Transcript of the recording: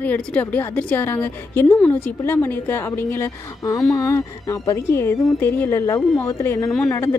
அடிச்சுட்டு அப்படியே அதிர்ச்சி ஆகிறாங்க. என்ன மனோஜ் இப்படிலாம் பண்ணியிருக்க அப்படிங்கல. ஆமாம், நான் அப்போதைக்கு எதுவும் தெரியல, லவ் முகத்தில் என்னென்னமோ நடந்து.